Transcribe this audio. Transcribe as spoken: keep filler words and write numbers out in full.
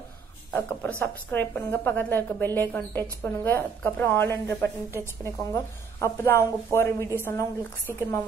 அதுக்கப்புறம் சப்ஸ்கிரைப் பண்ணுங்கள். பக்கத்தில் இருக்க bell icon touch பண்ணுங்கள். அதுக்கப்புறம் ஆல் என்ற பட்டன் டச் பண்ணிக்கோங்க. அப்போ தான் அவங்க போகிற வீடியோஸ் எல்லாம் உங்களுக்கு சீக்கிரமாக.